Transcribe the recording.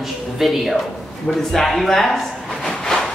Video. What is that, you ask?